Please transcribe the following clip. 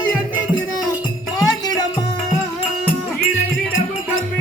எண்ணி தினம் வாழ்ந்திடம்மா. உயிரை விடவும்.